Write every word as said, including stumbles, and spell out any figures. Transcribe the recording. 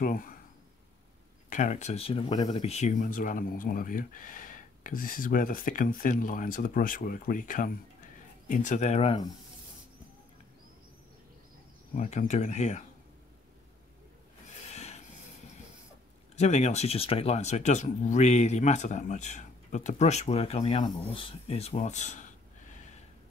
Characters, you know, whatever they be, humans or animals, what have you, because this is where the thick and thin lines of the brushwork really come into their own, like I'm doing here. Because everything else is just straight lines, so it doesn't really matter that much. But the brushwork on the animals is what